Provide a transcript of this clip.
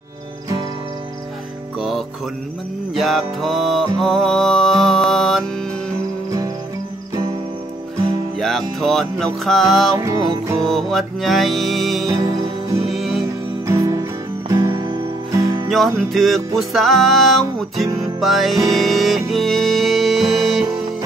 ก็คนมันอยากถอน อยากถอนเหล้าขาวขวดใหญ่ ย้อนถือกผู้สาวทิ่มไป